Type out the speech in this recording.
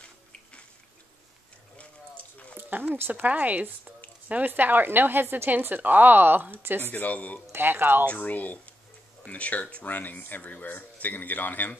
I'm surprised. No sour, no hesitance at all. Just look at all the pickle drool and the shirt's running everywhere. Is it going to get on him?